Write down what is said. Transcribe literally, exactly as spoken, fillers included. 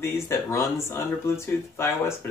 These that runs under Bluetooth with iOS, but